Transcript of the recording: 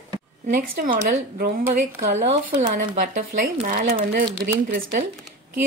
Next model ரொம்பவே கலர்ஃபுல்லான butterfly, மேலே வந்து கிரீன் கிறிஸ்டல்.